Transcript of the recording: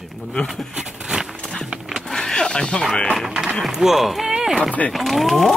뭔데? 아니 형 왜? 우와. 핫팩.